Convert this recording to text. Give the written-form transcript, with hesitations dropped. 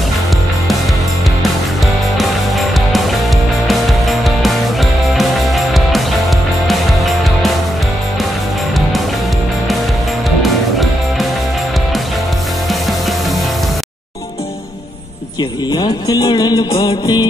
जहिया से लड़ल बाटे।